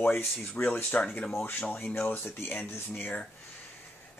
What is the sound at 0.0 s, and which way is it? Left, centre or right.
Speech, left.